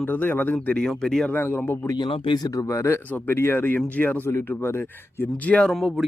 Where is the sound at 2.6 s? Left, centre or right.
Left.